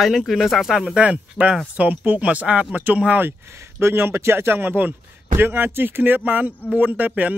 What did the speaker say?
ហ្នឹងគឺនៅស្អាតស្អាតមែនតើបាទស្រោមពូកមកស្អាតមកជុំហើយដូចខ្ញុំបញ្ជាក់ចឹងបងប្អូនយើងអាចជិះគ្នាបាន4ទៅ5។